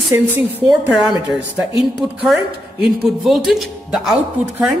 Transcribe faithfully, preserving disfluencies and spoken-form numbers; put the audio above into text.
Sensing four parameters: the input current, input voltage, the output current.